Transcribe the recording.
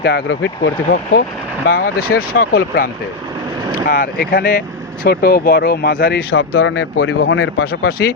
আগ্রোফিড কর্তৃপক্ষ বাংলাদেশের সকল প্রান্তে। আর এখানে ছোট বড় মাঝারি সব ধরনের পরিবহনের পাশাপাশি।